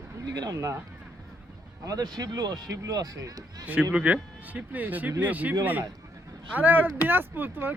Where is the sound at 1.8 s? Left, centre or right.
Right.